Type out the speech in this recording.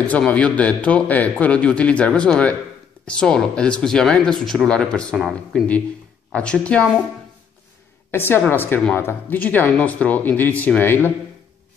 Insomma, vi ho detto è quello di utilizzare questo software solo ed esclusivamente sul cellulare personale. Quindi accettiamo e si apre la schermata. Digitiamo il nostro indirizzo email.